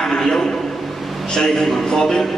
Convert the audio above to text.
اليوم شيخنا الفاضل.